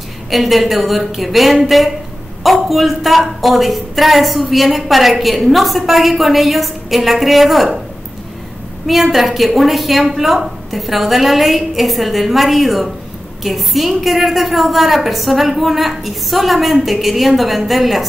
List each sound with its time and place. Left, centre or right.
0.3 s a woman's voice: centre
8.8 s a woman's voice: centre